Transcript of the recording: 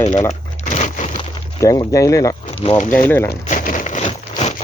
แล้วล่ะ แกงบักใหญ่เลยล่ะ หม้อบักใหญ่เลยล่ะ